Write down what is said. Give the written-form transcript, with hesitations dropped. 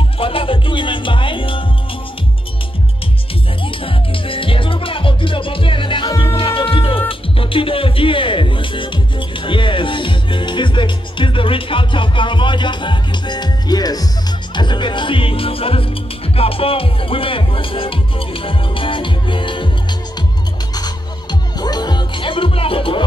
Contact the two women behind. Yes. Kotido, yeah. Yes. This is the rich culture of Karamoja. Yes. As you can see, that is Kaabong women.